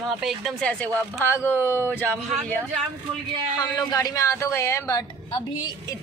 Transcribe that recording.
वहाँ पे एकदम से ऐसे हुआ, भागो जाम खुल गया, जाम खुल गया है। हम लोग गाड़ी में आ तो गए हैं, बट अभी।